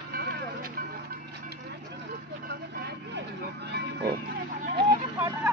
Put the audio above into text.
ও।